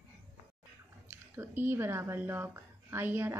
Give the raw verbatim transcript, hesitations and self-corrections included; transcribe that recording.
तो ई बराबर log I R.